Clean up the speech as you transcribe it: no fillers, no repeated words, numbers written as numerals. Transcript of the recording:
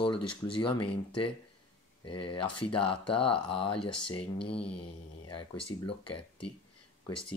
Ed esclusivamente affidata agli assegni, a questi blocchetti, questi.